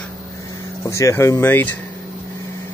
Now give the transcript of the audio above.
Obviously a homemade.